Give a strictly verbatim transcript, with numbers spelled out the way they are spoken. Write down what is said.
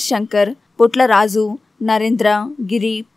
Shankar, Putla Raju, Narendra, Giri.